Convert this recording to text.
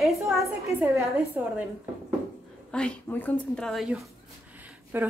Eso hace que se vea desorden. Ay, muy concentrada yo. Pero